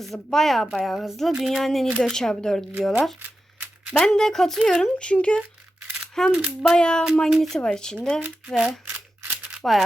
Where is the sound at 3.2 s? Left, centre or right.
Right.